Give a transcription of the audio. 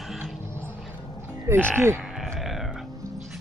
Eski.